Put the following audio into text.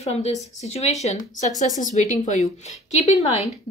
From this situation, success is waiting for you. Keep in mind.